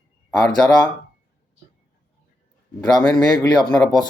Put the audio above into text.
আর যারা গ্রামের মেয়েগুলি আপনারা পছন্দ।